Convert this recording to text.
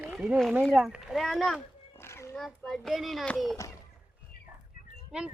ఇది ఏమైందిరా? అరే అన్న, నా బర్త్డేనే నాది. మేము.